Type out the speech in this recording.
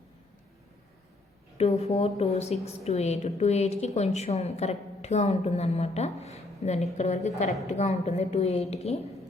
24, 26, 28. 28కి కొంచెం కరెక్ట్గా ఉంటుందన్నమాట. దాన్ని ఇక్కడ వరకు కరెక్ట్గా ఉంటుంది 28కి.